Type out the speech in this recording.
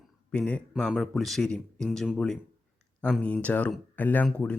പിന്നെ മാമ്പഴ പുളിശ്ശേരിയും ഇഞ്ചും പുളിയും ആ മീൻചാറും എല്ലാം കൂടി.